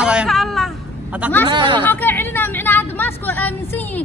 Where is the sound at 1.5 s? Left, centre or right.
Centre.